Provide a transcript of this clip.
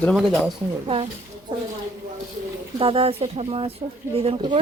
আমাকে যাওয়ার সময়। হ্যাঁ, দাদা আছে, ঠাম্মা আছে, দিদনকে।